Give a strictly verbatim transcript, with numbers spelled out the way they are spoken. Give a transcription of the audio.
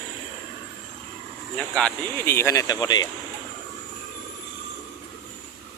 บรรยากาศดีดีขนาดแต่บ่ได้